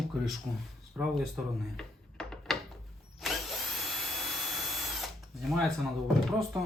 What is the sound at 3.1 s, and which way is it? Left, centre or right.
Drill, centre.